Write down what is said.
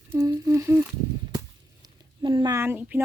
มันมานอีกพี่น้อง